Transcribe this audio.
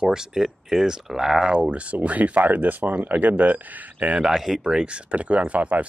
Course, it is loud. So we fired this one a good bit, and I hate brakes, particularly on 5.56.